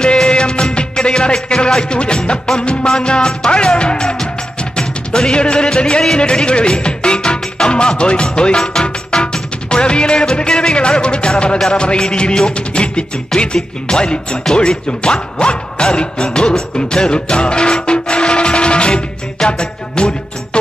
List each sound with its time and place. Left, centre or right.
0.0 s music: centre